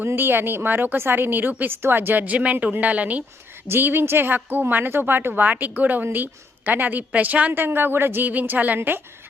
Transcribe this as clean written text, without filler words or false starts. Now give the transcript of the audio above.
ఉంది అని మరొకసారి నిరూపిస్తూ ఆ జడ్జిమెంట్ ఉండాలని, జీవించే హక్కు మనతో పాటు వాటికి కూడా ఉంది, కానీ అది ప్రశాంతంగా కూడా జీవించాలంటే.